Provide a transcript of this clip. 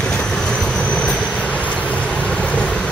(no speech)